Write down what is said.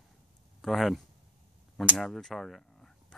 Go ahead. When you have your target.